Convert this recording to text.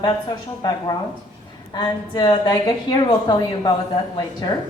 Bad social background. And Daiga here will tell you about that later.